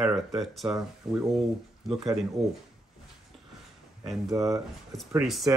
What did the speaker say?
Parrot that we all look at in awe. And it's pretty sad.